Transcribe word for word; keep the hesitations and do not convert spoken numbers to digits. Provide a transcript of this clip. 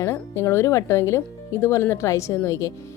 നിങ്ങൾ ഒരു വട്ടമെങ്കിലും ഇതുപോലെ ഒന്ന് ട്രൈ ചെയ്ത് നോക്കിയേ.